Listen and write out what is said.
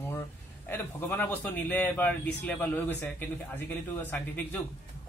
মোৰ এইটো ভগৱানৰ বস্তু নিলে এবাৰ দিছিলে বা লৈ গৈছে, কিন্তু আজিকালিতো চাইণ্টিফিক যুগ।